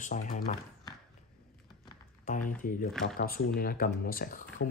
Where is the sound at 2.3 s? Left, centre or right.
Left.